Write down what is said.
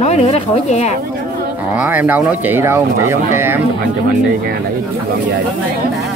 Nói nữa nó khỏi che. Ủa em đâu nói chị đâu, chị không che em. Chụp hình đi nha, để con về.